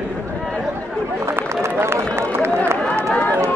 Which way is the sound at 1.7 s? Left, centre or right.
Right.